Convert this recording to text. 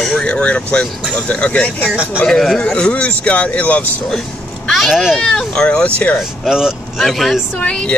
We're gonna play love story. Okay. My parents will Okay. Who's got a love story? I do. All right, let's hear it. A love story?